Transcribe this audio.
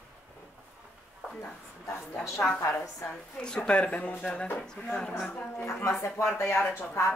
Da, sunt astea așa care sunt. Superbe modele, superbe. Acum se poartă iară ciocanul.